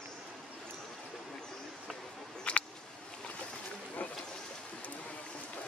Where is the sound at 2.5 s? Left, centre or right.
Left.